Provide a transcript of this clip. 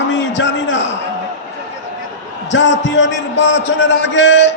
আমি জানি না জাতীয় নির্বাচনের আগে।